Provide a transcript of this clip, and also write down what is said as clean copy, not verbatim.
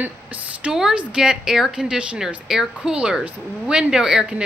Stores get air conditioners, air coolers, window air conditioners.